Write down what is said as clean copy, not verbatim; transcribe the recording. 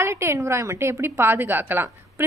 Quality என்விரான்மெண்ட்டை எப்படி பாதுகாக்கலாம்?